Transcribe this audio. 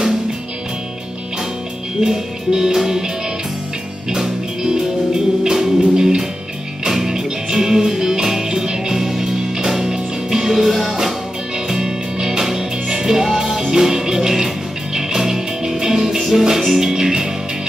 Black, blue, blue. But do you dare to be allowed? Skies of flame, playing tricks.